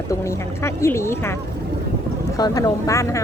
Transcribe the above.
ตรงนี้หันคักอีหลีค่ะ นครพนมบ้านเฮา